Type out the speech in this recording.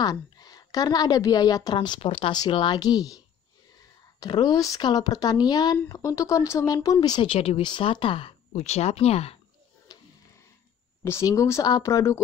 Karena ada biaya transportasi lagi. Terus kalau pertanian, untuk konsumen pun bisa jadi wisata, ucapnya. Disinggung soal produk.